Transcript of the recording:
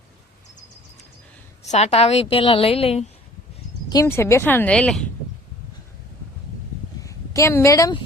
સાટા આવી પેલા લઈ લઈ. કેમ છે? બેઠા ને લઈ લે. કેમ મેડમ?